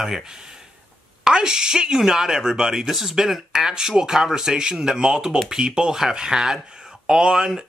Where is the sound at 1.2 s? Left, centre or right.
Right.